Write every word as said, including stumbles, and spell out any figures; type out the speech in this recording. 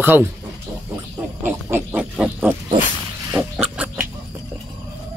Không.